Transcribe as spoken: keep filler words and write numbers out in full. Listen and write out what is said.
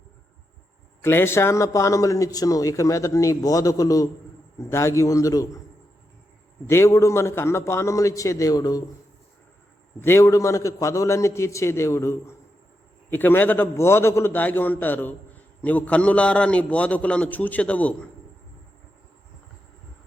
క్లేశాన్న పానములు నిచ్చును, ఇక మీదట నీ బోధకులు దాగి ఉందురు. దేవుడు మనకు అన్నపానములు ఇచ్చే దేవుడు. దేవుడు మనకు కొదవలన్నీ తీర్చే దేవుడు. ఇక మీదట బోధకులు దాగి ఉంటారు. నీవు కన్నులారా నీ బోధకులను చూచెదవు.